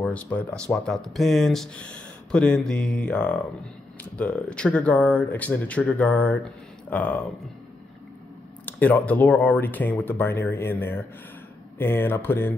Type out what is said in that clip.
But I swapped out the pins, put in the trigger guard, extended trigger guard. The lower already came with the binary in there, and I put in